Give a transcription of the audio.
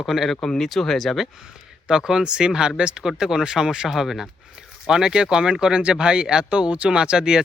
যখন এরকম নিচু হয়ে যাবে তখন সিম হারভেস্ট করতে কোনো সমস্যা হবে না। অনেকে কমেন্ট করেন যে ভাই এত উঁচু মাচা দিয়ে।